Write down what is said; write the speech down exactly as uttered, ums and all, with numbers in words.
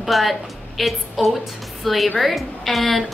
But it's oat flavored, and